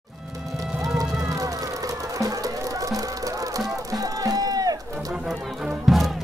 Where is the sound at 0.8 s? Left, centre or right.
Right.